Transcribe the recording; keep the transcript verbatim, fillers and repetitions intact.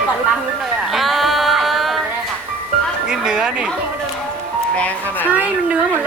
ก่อนพื้นเลยอ่ะ นี่เนื้อนี่ แดงขนาด ใช่ นี้ มันเนื้อหมด